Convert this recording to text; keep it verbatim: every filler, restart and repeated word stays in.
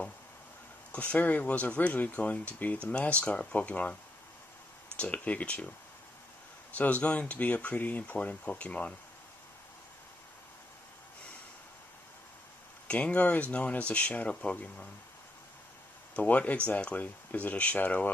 Clefairy was originally going to be the mascot of Pokemon instead of Pikachu, so it was going to be a pretty important Pokemon. Gengar is known as the Shadow Pokemon, but what exactly is it a shadow of?